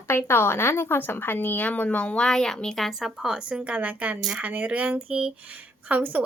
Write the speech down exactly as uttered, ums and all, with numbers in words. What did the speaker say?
ไปต่อนะในความสัมพันธ์นี้มนมองว่าอยากมีการ support ซึ่งกันและกันนะคะ ในเรื่องที่เขารู้สึก